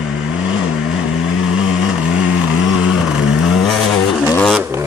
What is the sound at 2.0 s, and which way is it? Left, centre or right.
Vehicle, centre.